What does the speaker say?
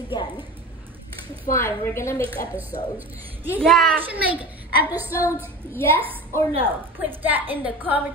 Again. Fine, we're gonna make episodes. Do you think we should make episodes? Yes or no? Put that in the comments.